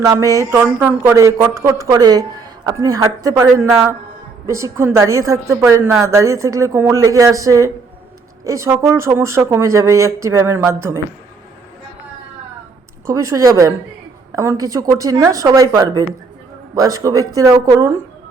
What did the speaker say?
নামে, টনটন করে, কটকট করে, আপনি হাঁটতে পারেন না, বেশিক্ষণ দাঁড়িয়ে থাকতে পারেন না, দাঁড়িয়ে থাকলে কোমর লেগে আসে, এই সকল সমস্যা কমে যাবে এই একটি ব্যায়ামের মাধ্যমে। খুবই সোজা ব্যায়াম, এমন কিছু কঠিন না, সবাই পারবেন। বয়স্ক ব্যক্তিরাও করুন।